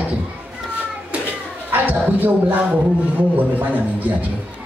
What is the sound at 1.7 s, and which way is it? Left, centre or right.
Speech, right.